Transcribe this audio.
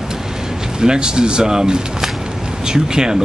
The next is two candles.